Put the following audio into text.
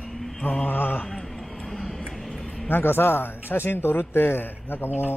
ああ。なんかさ、写真撮るって、なんかもう。